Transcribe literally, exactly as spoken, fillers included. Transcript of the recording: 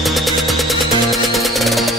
(no speech)